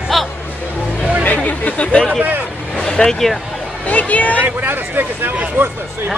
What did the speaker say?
Oh. Thank you. Thank you. Thank you. Hey, without a stick, it's worthless. So you